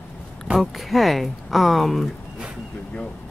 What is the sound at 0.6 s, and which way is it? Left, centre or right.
Speech, centre.